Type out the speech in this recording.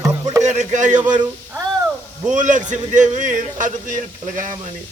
అప్పుడు కనుక ఎవరు భూలక్ష్మీదేవి రాజుకు ఎత్తలుగామని.